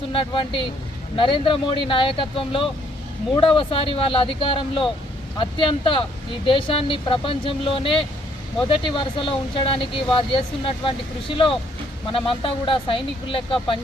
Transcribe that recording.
ఉన్నటువంటి నరేంద్ర మోడీ నాయకత్వంలో మూడవసారి వాళ్ళ అధికారంలో అత్యంత ఈ దేశాన్ని ప్రపంచంలోనే మొదటి వరుసలో ఉంచడానికి వారు చేస్తున్నటువంటి కృషిలో మనమంతా కూడా సైనికుల లెక్క.